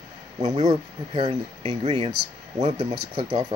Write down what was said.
When we were preparing the ingredients, one of them must have clicked off.